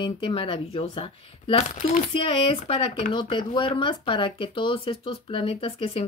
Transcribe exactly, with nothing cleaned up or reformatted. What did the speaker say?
Maravillosa. La astucia es para que no te duermas, para que todos estos planetas que se